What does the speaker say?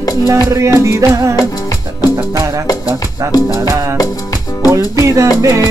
La realidad. Ta, ta, ta, tara, ta, ta, tarán. Olvídame.